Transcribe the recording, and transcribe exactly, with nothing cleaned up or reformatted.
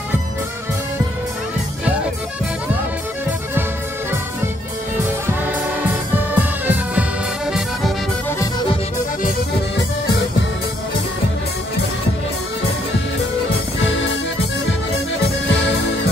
(no speech)